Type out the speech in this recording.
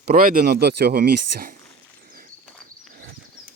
Пройдено до цього місця.